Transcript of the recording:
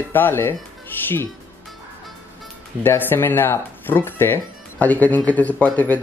Vegetale și de asemenea fructe, adică din câte se poate vedea.